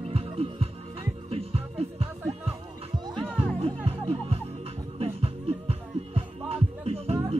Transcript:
Back, let's go back.